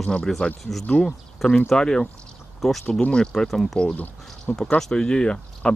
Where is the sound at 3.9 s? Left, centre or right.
Left.